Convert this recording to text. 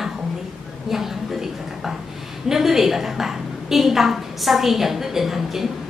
Không biết, nhanh lắm quý vị và các bạn. Nếu quý vị và các bạn yên tâm sau khi nhận quyết định hành chính.